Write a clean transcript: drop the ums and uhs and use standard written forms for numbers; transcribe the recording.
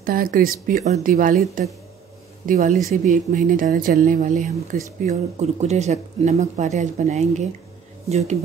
Crispy और दिवाली तक, दिवाली से भी एक महीने ज़्यादा चलने वाले हम क्रिस्पी और कुरकुरे नमक पारे आज बनाएंगे, जो कि।